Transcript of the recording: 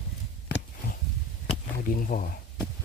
เอาดินพอ